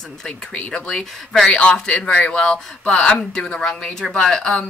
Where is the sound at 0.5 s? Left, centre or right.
Left.